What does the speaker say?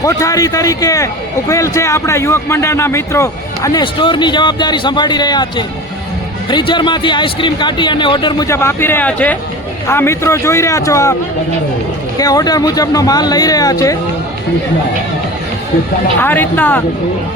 કોઠારી તરીકે ઉભેલ છે આપણા યુવક મંડળના મિત્રો અને સ્ટોરની જવાબદારી સંભાળી રહ્યા છે. ફ્રીઝરમાંથી આઈસ્ક્રીમ કાઢી અને ઓર્ડર મુજબ આપી રહ્યા છે. આ મિત્રો જોઈ રહ્યા છો આપ કે ઓર્ડર મુજબનો માલ લઈ રહ્યા છે. આ રીતના.